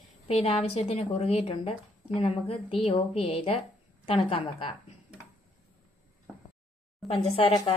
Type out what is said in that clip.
അപ്പോൾ ഇതാവശ്യത്തിന് കുറുകിയിട്ടുണ്ട്. ഇനി നമുക്ക് തീ ഓഫ് ചെയ്ത് തണുക്കാൻ വെക്കാം. പഞ്ചസാര.